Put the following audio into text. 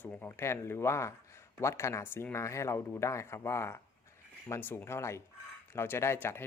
สูงของแท่น หรือว่าวัดขนาดซิงค์มาให้เราดูได้ครับว่า มันสูงเท่าไหร่ เราจะได้จัดให้